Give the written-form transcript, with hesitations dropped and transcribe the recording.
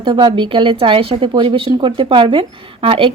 অথবা বিকালে চায়ের সাথে পরিবেশন করতে পারবেন। আর।